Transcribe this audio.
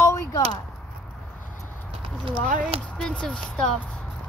All we got is a lot of expensive stuff.